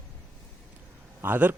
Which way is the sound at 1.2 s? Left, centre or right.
Right.